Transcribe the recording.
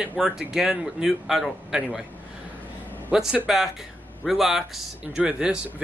It worked again with new, anyway. Let's sit back, relax, enjoy this.